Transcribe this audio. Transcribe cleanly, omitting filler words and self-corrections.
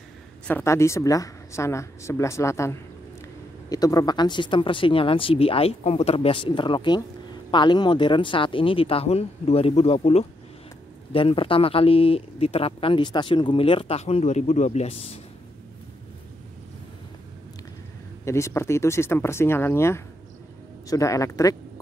Serta di sebelah sana, sebelah selatan. Itu merupakan sistem persinyalan CBI, Computer Based Interlocking, paling modern saat ini di tahun 2020 dan pertama kali diterapkan di Stasiun Gumilir tahun 2012. Jadi seperti itu sistem persinyalannya, sudah elektrik.